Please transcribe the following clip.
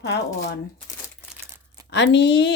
พร้าวอ่อน อันนี้